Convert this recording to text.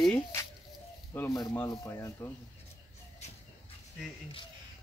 Sí. Solo mermalo para allá entonces. Sí.